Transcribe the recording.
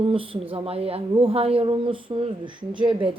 Yorulmuşsunuz ama yani ruhen yorulmuşsunuz, düşünce, beden.